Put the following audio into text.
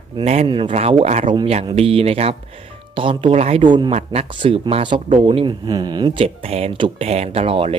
แน่นเร้าอารมณ์อย่างดีนะครับ ตอนตัวร้ายโดนหมัดนักสืบมาซอกโดนี่เจ็บแทนจุกแทนตลอดเลย